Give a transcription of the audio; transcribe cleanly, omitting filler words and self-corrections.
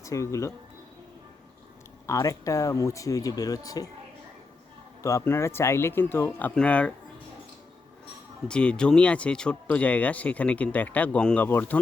ওইগুলো। আর একটা মুচি ওই যে বেরোচ্ছে। তো আপনারা চাইলে কিন্তু আপনার যে জমি আছে ছোট্ট জায়গা, সেখানে কিন্তু একটা গঙ্গাবর্ধন।